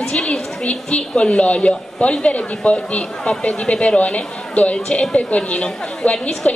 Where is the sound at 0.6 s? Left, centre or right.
Left.